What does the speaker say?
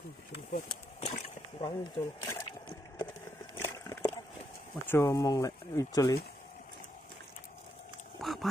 Kurang ucul. Ojo omong lek icul iki. Wah,